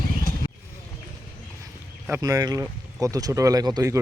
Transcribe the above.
আপনার এগুলো কত ছোটোবেলায় কত ই।